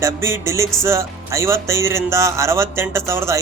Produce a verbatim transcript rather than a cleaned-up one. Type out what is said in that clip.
ಡಬ್ಬಿ ಡಿಲಕ್ಸ್ ಐವತ್ತೈದರಿಂದ ಅರವತ್ತೆಂಟು ಸಾವಿರದ.